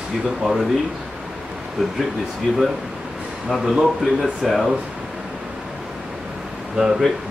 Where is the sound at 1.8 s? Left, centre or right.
Centre.